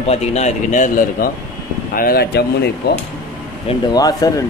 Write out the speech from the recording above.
பார்த்தீங்கன்னா இதுக்கு நேரில் இருக்கும். அழகாக ஜம்முன்னு இப்போ ரெண்டு வாசர் ரெண்டு.